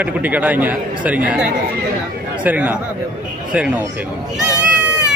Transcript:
குட்டி கடாய்ங்க. சரிங்க, சரிங்கண்ணா, சரிங்கண்ணா, ஓகேங்க.